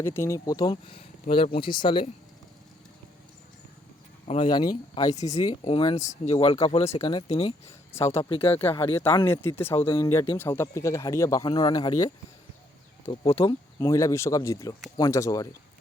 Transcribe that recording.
তিনি প্রথম 2025 সালে আমরা জানি আইসিসি ওমেন্স যে ওয়ার্ল্ড কাপ হলো, সেখানে তিনি সাউথ আফ্রিকাকে হারিয়ে, তার নেতৃত্বে south India team south আফ্রিকাকে হারিয়ে 52 রানে হারিয়ে তো প্রথম মহিলা বিশ্বকাপ জিতলো 50 ওভারে।